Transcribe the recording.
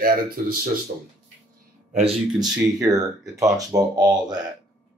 Added to the system. As you can see here, it talks about all that.